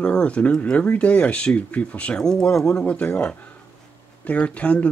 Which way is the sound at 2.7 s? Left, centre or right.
Left.